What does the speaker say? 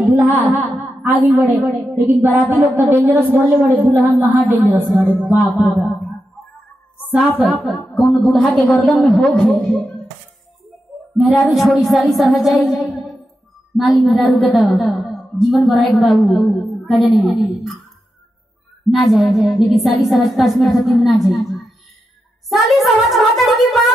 दुल्हा आगे बढ़े, लेकिन बाराती लोग तो डेंजरस बढ़ले बड़े, दुल्हा महा डेंजरस बड़े। बाप रे बाप, सांप कौन दुल्हा के गर्दन में हो गए, मेहरारू छोड़ी साली सरह जाई, माली मेहरारू के तो जीवन भर एक बाबू का जाने ना जाए, लेकिन साली सरहज 5 मिनट खातिर ना जाए। साली सरहज कहतड़ी की।